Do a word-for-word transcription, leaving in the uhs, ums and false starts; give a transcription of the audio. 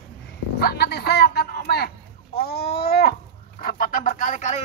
Sangat disayangkan Ome. Oh, kesempatan berkali-kali.